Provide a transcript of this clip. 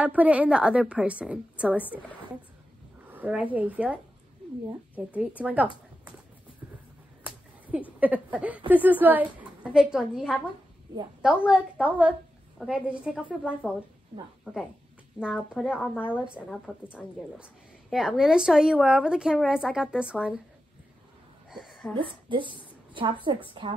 I put it in the other person. So let's do it. Right here, you feel it? Yeah. Okay, 3, 2, 1, go. This is my, I picked one. Do you have one? Yeah. Don't look, don't look. Okay, did you take off your blindfold? No. Okay, now put it on my lips and I'll put this on your lips. Here, I'm gonna show you wherever the camera is. I got this one. This chapstick's cap.